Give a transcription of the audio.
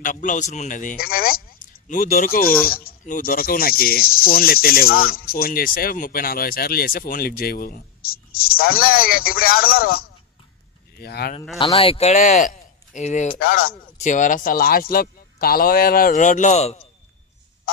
డబ్బులు అవసరం ఉన్నది. ఏమేమి? నువ్వు దొరకవు నాకు. ఫోన్లు ఎత్తలేవు. ఫోన్ చేస్తే 30-40 సార్లు చేస్తే ఫోన్ లిఫ్ట్ చేయవు. సర్లే, ఇప్పుడు ఏడున్నారు? అన్న ఇక్కడే, ఇది చివర లాస్ట్ లో కాలువ రోడ్ లో.